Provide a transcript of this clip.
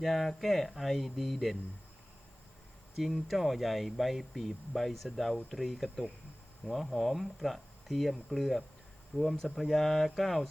ยาแก้ไอดีเด่น จิงจ้อใหญ่ใบปีบใบสะเดาตรีกฏุก หัวหอมกระเทียมเกลือ รวมสรรพยา